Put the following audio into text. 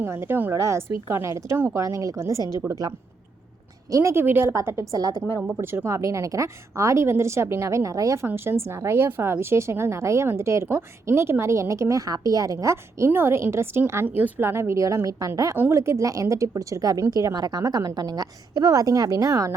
நீங்கள் வந்துட்டு உங்களோட ஸ்வீட் கார்னை எடுத்துகிட்டு உங்கள் குழந்தைங்களுக்கு வந்து செஞ்சு கொடுக்கலாம். இன்றைக்கி வீடியோவில் பார்த்த டிப்ஸ் எல்லாத்துக்குமே ரொம்ப பிடிச்சிருக்கும் அப்படின்னு நினைக்கிறேன். ஆடி வந்துருச்சு அப்படின்னாவே நிறைய ஃபங்க்ஷன்ஸ், நிறைய விசேஷங்கள் நிறைய வந்துகிட்டே இருக்கும். இன்றைக்கி மாதிரி என்றைக்குமே ஹாப்பியாக இருங்க. இன்னொரு இன்ட்ரெஸ்டிங் அண்ட் யூஸ்ஃபுல்லான வீடியோவில் மீட் பண்ணுறேன். உங்களுக்கு இதில் எந்த டிப் பிடிச்சிருக்கு அப்படின்னு கீழே மறக்காமல் கமெண்ட் பண்ணுங்கள். இப்போ பார்த்தீங்க அப்படின்னா.